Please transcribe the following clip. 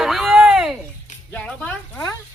અરે જાણો બા. હા.